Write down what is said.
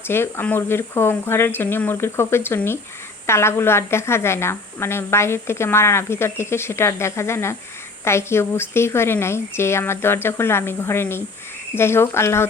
মুরগির ঘরের জন্য, মুরগির খোপের জন্যে তালাগুলো আর দেখা যায় না, মানে বাইরের থেকে মারা না, ভিতর থেকে সেটা আর দেখা যায় না। তাই কেউ বুঝতেই পারে নাই যে আমার দরজা খোলা, আমি ঘরে নেই। যাই হোক, আল্লাহ।